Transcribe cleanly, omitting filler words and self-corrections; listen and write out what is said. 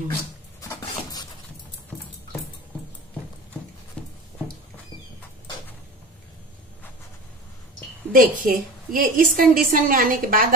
देखिए ये इस कंडीशन में आने के बाद।